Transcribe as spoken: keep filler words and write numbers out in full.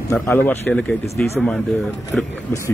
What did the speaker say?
Naar alle waarschijnlijkheid is deze man de truckbestuurder.